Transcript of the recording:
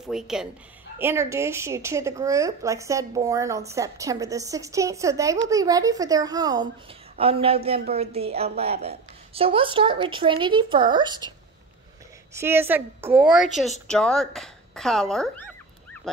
We can introduce you to the group. Like I said, born on September the 16th, so they will be ready for their home on November the 11th. So we'll start with Trinity first. She is a gorgeous dark color.